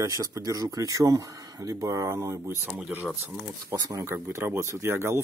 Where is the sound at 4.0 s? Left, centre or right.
Right.